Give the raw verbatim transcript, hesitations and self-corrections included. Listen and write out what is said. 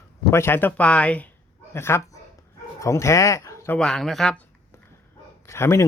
ไฟฉายตะไฟ นะครับ ของแท้สว่างนะครับ ขายไม่หนึ่ง